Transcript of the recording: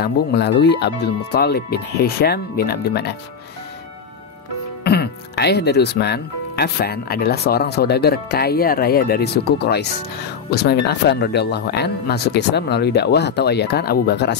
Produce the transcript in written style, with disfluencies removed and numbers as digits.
Bersambung melalui Abdul Muttalib bin Hisham bin Abdi Manaf. Ayah dari Utsman, Affan, adalah seorang saudagar kaya raya dari suku Quraisy. Utsman bin Affan radhiyallahu an masuk Islam melalui dakwah atau ajakan Abu Bakar.